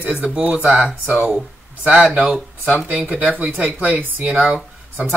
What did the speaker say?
Is the bullseye. So, side note, something could definitely take place, you know. Some